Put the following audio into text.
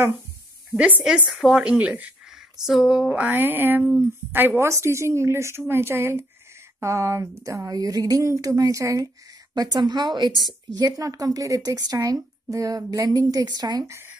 This is for English. So I was teaching English to my child, reading to my child, but somehow it's yet not complete. It takes time. The blending takes time.